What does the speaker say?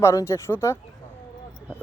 12 ইঞ্চি 100টা।